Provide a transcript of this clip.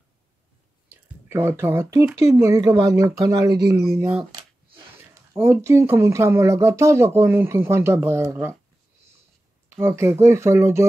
Ciao ciao a tutti, ben ritrovati nel canale di Lina. Oggi cominciamo la gattata con un 50 per. Ok, questo è lo